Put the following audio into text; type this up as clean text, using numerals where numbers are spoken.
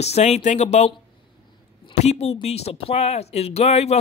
Same thing about people be surprised. Is Gary Russell.